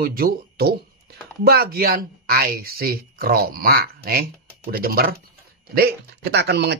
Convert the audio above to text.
Menuju tuh bagian IC Chroma nih, udah Jember. Jadi kita akan mengecek.